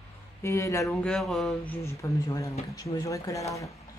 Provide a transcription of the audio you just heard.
Et la longueur, je n'ai pas mesuré la longueur, j'ai mesuré que la largeur.